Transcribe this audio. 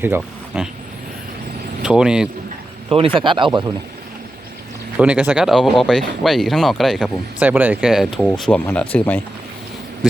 คือเก่านะ โถนี่สกัดเอาบ่โถนี่ โถนี่ก็สกัดเอาออกไปไว้ข้างนอกก็ได้ครับผมใส่บ่ได้แค่โถส้วมขนาดซื้อใหม่ หรือ